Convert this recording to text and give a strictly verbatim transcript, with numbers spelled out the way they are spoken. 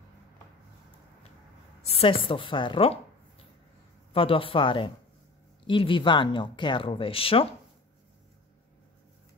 Sesto ferro, vado a fare il vivagno che è al rovescio.